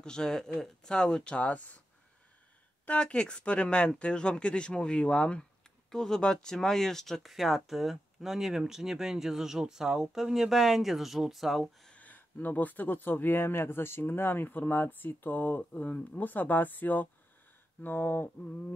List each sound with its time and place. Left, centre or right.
0.0 s speech: centre
3.0 s speech: centre
11.9 s speech: left
15.7 s speech: left